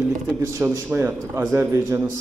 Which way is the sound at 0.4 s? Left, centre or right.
Right.